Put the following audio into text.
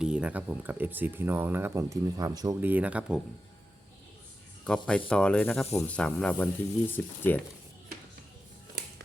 ดีนะครับผมกับ FC พี่น้องนะครับผมที่มีความโชคดีนะครับผม ก็ไปต่อเลยนะครับผมสำหรับวันที่ 27